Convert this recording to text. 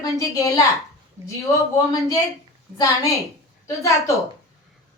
म्हणजे गेला, GO गो म्हणजे जाणे, तो जातो.